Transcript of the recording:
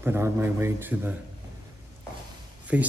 But on my way to the face.